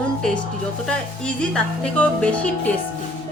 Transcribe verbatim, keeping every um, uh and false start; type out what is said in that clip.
Tasty, যতটা easy তার থেকেও বেশি টেস্টি।